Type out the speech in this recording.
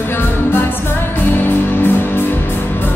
Come by smiling.